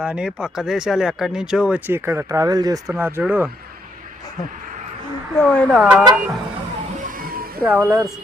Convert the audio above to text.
కానీ పక్క దేశాలు ఎక్కడి నుంచో వచ్చి ఇక్కడ ట్రావెల్ చేస్తున్నారు చూడు. ఏమైనా ట్రావెలర్స్.